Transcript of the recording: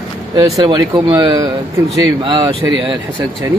السلام عليكم. كنت جاي مع شارع الحسن الثاني.